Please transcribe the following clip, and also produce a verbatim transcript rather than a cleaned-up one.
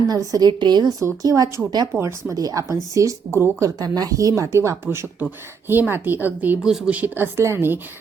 Nursery trays असो किंवा छोट्या पॉट्समध्ये आपण सीड्स ग्रो करताना ही माती वापरू शकतो. ही माती अगदी भुसभुशीत असल्याने.